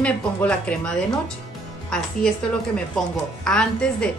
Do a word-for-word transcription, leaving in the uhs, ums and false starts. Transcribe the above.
Me pongo la crema de noche. Así, esto es lo que me pongo antes de.